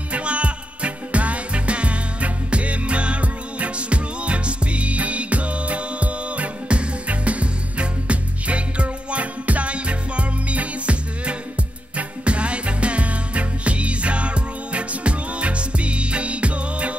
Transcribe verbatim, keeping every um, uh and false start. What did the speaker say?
Right now, in my roots, roots be gone. Shake her one time for me, sir. Right now, she's a roots, roots be gone.